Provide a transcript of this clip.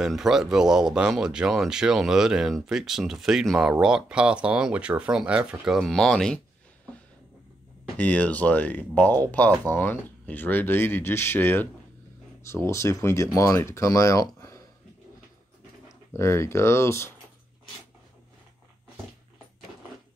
In Prattville, Alabama, John Shelnut, and fixing to feed my rock python, which are from Africa, Monty. He is a ball python. He's ready to eat. He just shed. So we'll see if we can get Monty to come out. There he goes.